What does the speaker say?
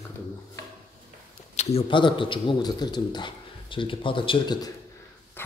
거든요. 이 바닥도 중공구조 떨어집니다. 저렇게 바닥 저렇게.